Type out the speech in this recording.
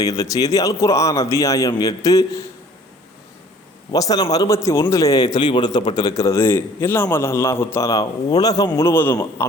இந்த செய்தி அல் குர்ஆன் அத்தியாயம் 8 வசனம் 61 தெளிவுபடுத்தப்பட்டிருக்கிறது. எல்லாம் அல்ல அல்லாஹு தாலா உலகம் முழுவதும்.